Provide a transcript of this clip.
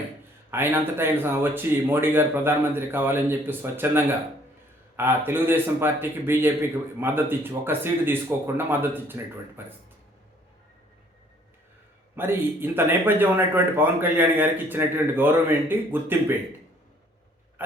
ఆయన అంతటా ఆయన వచ్చి మోడీ గారు ప్రధానమంత్రి కావాలని చెప్పి స్వచ్ఛందంగా ఆ తెలుగుదేశం పార్టీకి బీజేపీకి మద్దతు ఇచ్చి ఒక్క సీటు తీసుకోకుండా మద్దతు ఇచ్చినటువంటి పరిస్థితి. మరి ఇంత నేపథ్యం ఉన్నటువంటి పవన్ కళ్యాణ్ గారికి ఇచ్చినటువంటి గౌరవం ఏంటి, గుర్తింపు ఏంటి?